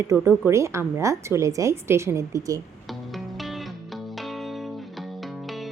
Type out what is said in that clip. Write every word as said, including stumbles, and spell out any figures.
টোটো করে আমরা চলে যাই স্টেশনের দিকে।